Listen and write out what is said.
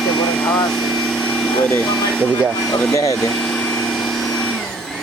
ওরে এদিকে। ওরে দেখাই দে।